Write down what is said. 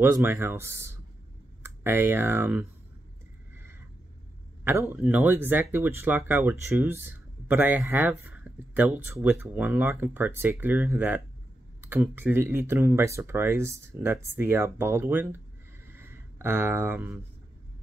Was my house. I don't know exactly which lock I would choose, but I have dealt with one lock in particular that completely threw me by surprise. That's the Baldwin.